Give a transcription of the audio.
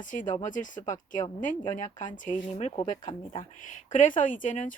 다시 넘어질 수밖에 없는 연약한 죄인임을 고백합니다. 그래서 이제는